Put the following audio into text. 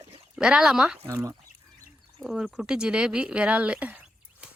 விராலாமா? ஆமாம். ஒரு குட்டி ஜிலேபி விரால்.